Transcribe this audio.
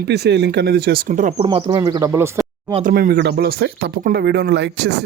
NPCI link అనేది చేసుకుంటారు. అప్పుడు మాత్రమే మీకు డబ్బులు వస్తాయి. తప్పకుండా వీడియోను లైక్ చేసి.